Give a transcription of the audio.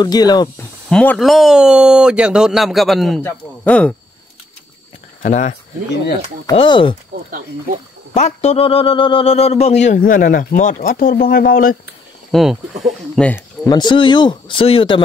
ກີ້ແລ້ວ ໝົດໂລ ຢ່າງໂທດນຳກັບອັນ ຫັ້ນນະ ປັດໂທດ ເບິ່ງຢູ່ເຮືອນຫັ້ນນະ ມອດ ປັດໂທດ ບໍ່ໃຫ້ເວົ້າເລີຍ. ນີ້ ມັນຊື່ຢູ່ ຊື່ຢູ່ ແຕ່ມັ